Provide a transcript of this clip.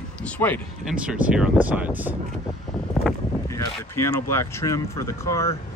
Suede inserts here on the sides. You have the piano black trim for the car.